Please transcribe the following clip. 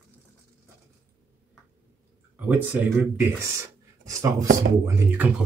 I would say with this, start off small and then you can